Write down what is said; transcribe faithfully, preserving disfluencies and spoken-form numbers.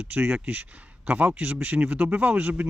czy jakieś kawałki, żeby się nie wydobywały, żeby